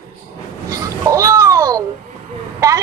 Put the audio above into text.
ও, তাহলে।